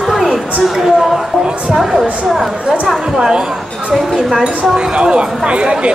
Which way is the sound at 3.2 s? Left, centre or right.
Right.